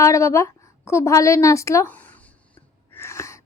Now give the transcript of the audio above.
আর বাবা খুব ভালোই নাচলো।